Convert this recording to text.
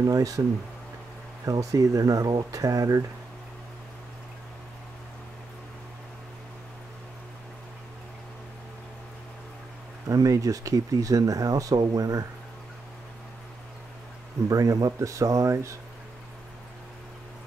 Nice and healthy. They're not all tattered. I may just keep these in the house all winter and bring them up to size.